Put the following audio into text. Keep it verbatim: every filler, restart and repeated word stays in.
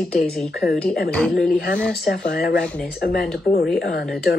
Daisy Cody Emily Lily Hannah Sapphire Agnes Amanda Boriana Don.